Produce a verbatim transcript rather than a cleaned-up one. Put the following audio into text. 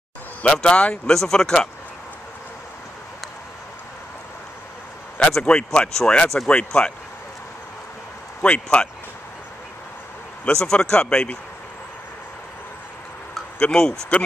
Left eye, listen for the cup. That's a great putt, Troy. That's a great putt. Great putt. Listen for the cup, baby. Good move. Good move.